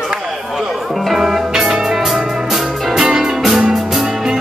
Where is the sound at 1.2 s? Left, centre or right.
Centre.